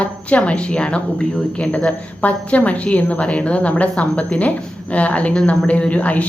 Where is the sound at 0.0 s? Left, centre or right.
Left.